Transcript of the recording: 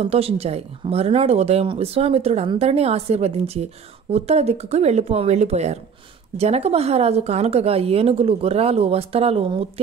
సంతోషించాయి. మరునాడు ఉదయం విశ్వామిత్రుడు అందరినీ ఆశీర్వదించి ఉత్తర దిక్కుకు వెళ్ళిపోయారు. జనక మహారాజు కానుకగా ఏనుగులు, గుర్రాలు, వస్త్రాలు,